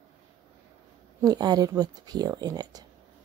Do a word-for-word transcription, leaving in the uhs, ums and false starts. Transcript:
We add it with the peel in it.